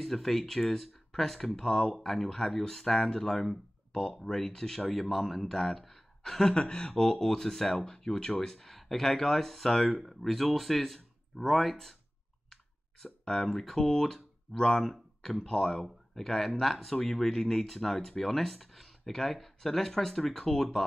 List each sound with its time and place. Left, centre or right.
0.0 s speech: centre
6.5 s speech: left
7.0 s speech: centre
13.0 s speech: centre
15.4 s speech: centre